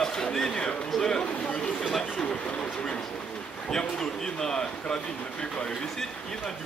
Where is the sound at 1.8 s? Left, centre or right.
Centre.